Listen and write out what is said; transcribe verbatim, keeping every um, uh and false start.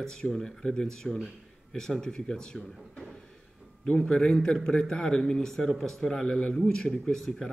Redenzione e santificazione. Dunque reinterpretare il ministero pastorale alla luce di questi caratteri.